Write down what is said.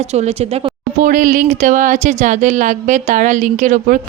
চলেছে। দেখো, উপরে লিঙ্ক দেওয়া আছে, যাদের লাগবে তারা লিঙ্কের ওপর।